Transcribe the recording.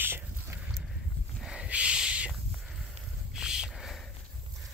Shh. Shh.